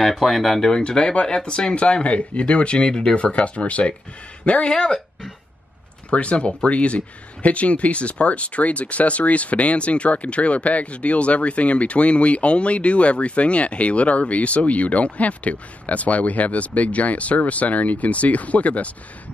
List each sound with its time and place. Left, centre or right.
0.2 s speech: centre
0.7 s speech: centre
2.9 s speech: centre
3.2 s speech: left
4.5 s speech: left
6.0 s speech: left